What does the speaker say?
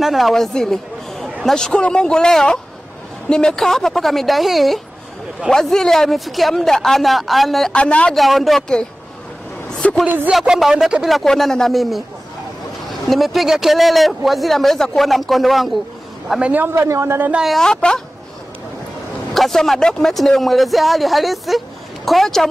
Na waziri. Nashukuru Mungu leo nimekaa hapa mpaka mida hii, waziri amefikia muda anaaga aondoke. Sikulizia kwamba aondoke bila kuonana na mimi. Nimepiga kelele, waziri ameweza kuona mkondo wangu, ameniomba nionane naye hapa, kasoma document niliyomuelezea hali halisi. Kocha.